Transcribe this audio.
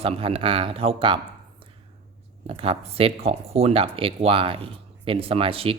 สัมพันธ์ R เท่ากับ นะครับเซตของคู่อันดับ x y เป็นสมาชิก